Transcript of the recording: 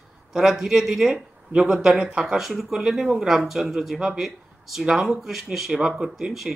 তারা ধীরে ধীরে যোগোদ্যানে থাকা শুরু করলেন এবং রামচন্দ্র যেভাবে শ্রীরামকৃষ্ণের সেবা করতেন সেই